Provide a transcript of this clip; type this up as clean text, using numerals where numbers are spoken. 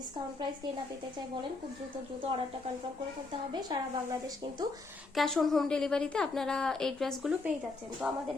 Discount price কে না পেতে চাই বলেন? খুব দ্রুত দ্রুত অর্ডারটা কনফার্ম করে ফেলতে হবে। সারা বাংলাদেশ কিন্তু cash on home ডেলিভারিতে আপনারা এই ড্রেসগুলো পেয়ে যাচ্ছেন। তো আমাদের।